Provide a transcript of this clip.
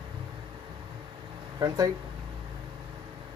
Front side.